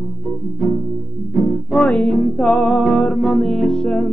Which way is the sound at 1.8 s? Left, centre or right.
Left.